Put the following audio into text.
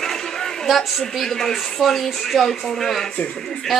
That should be the most funniest joke on earth.